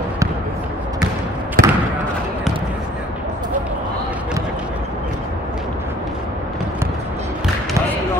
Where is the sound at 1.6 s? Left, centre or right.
Right.